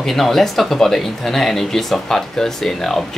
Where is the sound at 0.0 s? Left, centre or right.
Centre.